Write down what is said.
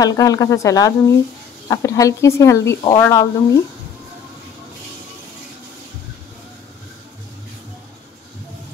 हल्का हल्का सा चला दूँगी और फिर हल्की सी हल्दी और डाल दूँगी।